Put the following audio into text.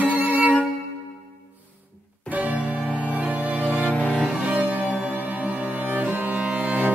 (no speech)